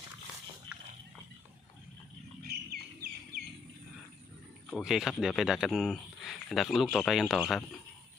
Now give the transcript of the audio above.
โอเคครับ เดี๋ยวไปดักลูกต่อไปกันต่อครับ